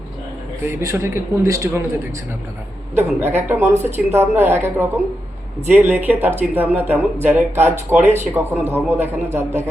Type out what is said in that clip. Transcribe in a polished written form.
তো এই বিষয়টাকে কোন দৃষ্টিভঙ্গিতে দেখছেন আপনারা? দেখুন, এক একটা মানুষের চিন্তাভাবনা এক এক রকম। যে লেখে তার চিন্তাভাবনা তেমন, যারা কাজ করে সে কখনো ধর্ম দেখে না, জাত দেখে।